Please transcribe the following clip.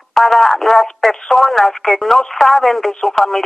Para las personas que no saben de su familia.